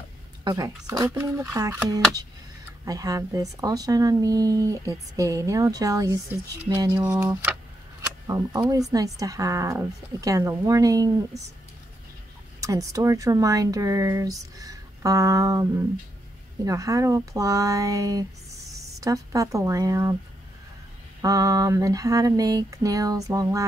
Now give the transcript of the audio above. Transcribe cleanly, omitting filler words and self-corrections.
Okay, so opening the package, I have this All Shine On Me. It's a nail gel usage manual. Always nice to have. Again, the warnings and storage reminders, you know, how to apply, stuff about the lamp, and how to make nails long lasting.